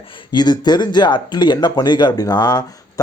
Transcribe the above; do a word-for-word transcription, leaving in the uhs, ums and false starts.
இது தெரிஞ்ச அட்லி என்ன பண்ணியிருக்காரு அப்படின்னா,